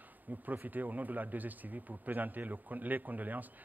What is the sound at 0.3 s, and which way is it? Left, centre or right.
A man's voice, right.